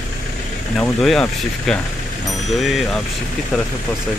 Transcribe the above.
Намудҳои обшивка, намудҳои обшивки тарафи.